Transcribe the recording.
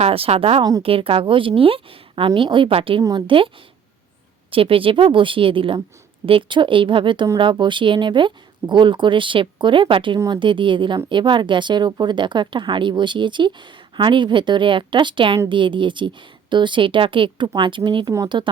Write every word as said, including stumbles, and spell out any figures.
সাদা অঙ্কের কাগজ নিয়ে আমি ওই বাটির মধ্যে চেপে চেপে বসিয়ে দিলাম। দেখছো, এইভাবে তোমরাও বসিয়ে নেবে। গোল করে শেপ করে বাটির মধ্যে দিয়ে দিলাম। এবার গ্যাসের ওপর দেখো একটা হাঁড়ি বসিয়েছি, হাঁড়ির ভেতরে একটা স্ট্যান্ড দিয়ে দিয়েছি। তো সেটাকে একটু পাঁচ মিনিট মতো।